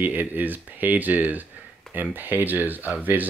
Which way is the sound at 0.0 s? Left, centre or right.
Right.